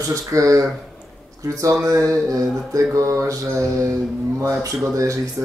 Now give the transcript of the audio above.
Troszeczkę skrócony, dlatego że moja przygoda, jeżeli